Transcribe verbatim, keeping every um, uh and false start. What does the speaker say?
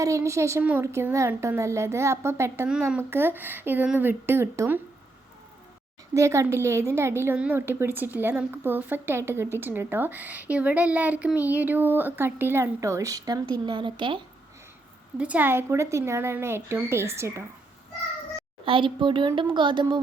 ആറിയതിന് ശേഷം മുറിക്കുന്നതാണ് കേട്ടോ നല്ലത്. അപ്പോൾ പെട്ടെന്ന് നമുക്ക് ഇതൊന്ന് വിട്ട് കിട്ടും. ഇതേ കണ്ടില്ലേ, ഇതിന്റെ അടിയിലൊന്നും ഒട്ടിപ്പിടിച്ചിട്ടില്ല, നമുക്ക് പെർഫെക്റ്റ് ആയിട്ട് കിട്ടിയിട്ടുണ്ട് കേട്ടോ. ഇവിടെ എല്ലാവർക്കും ഈ ഒരു കട്ടിയിലാണ് കേട്ടോ ഇഷ്ടം തിന്നാനൊക്കെ. ഇത് ചായക്കൂടെ തിന്നാനാണ് ഏറ്റവും ടേസ്റ്റ് കേട്ടോ. അരിപ്പൊടി കൊണ്ടും ഗോതമ്പ്.